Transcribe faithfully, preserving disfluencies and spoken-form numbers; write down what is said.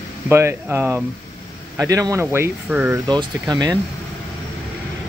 But um, I didn't want to wait for those to come in.